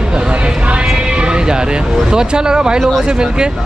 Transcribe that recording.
कर रहा था, तो वहीं जा रहे हैं। तो अच्छा लगा भाई लोगों से मिलके।